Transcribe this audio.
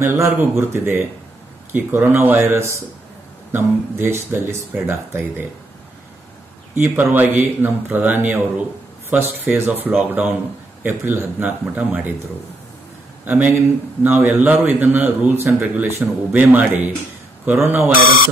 ಎಲ್ಲರಿಗೂ ಗುರುತಿದೆ ಕಿ corona virus ನಮ್ಮ ದೇಶದಲ್ಲಿ ಸ್ಪ್ರೆಡ್ ಆಗ್ತಾ ಇದೆ. ಈ ಪರವಾಗಿ ನಮ್ಮ ಪ್ರಧಾನಿಯವರು first phase of lockdown April 14 ಮಟ್ಟ ಮಾಡಿದ್ರು. ಆಮ್ಯಾಗ ನಾವೆಲ್ಲರೂ ಇದನ್ನು rules and regulation ಒಬೇ ಮಾಡಿ ಕೊರೋನಾ ವೈರಸ್.